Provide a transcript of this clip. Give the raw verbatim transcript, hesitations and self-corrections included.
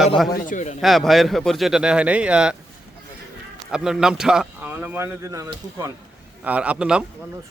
হ্যাঁ, ভাইয়ের পরিচয়টা নেওয়া হয় নাই। আহ, আপনার নামটা? আমার নাম ময়নুদ্দিন আহমেদ ফুকন। আর আপনার নাম?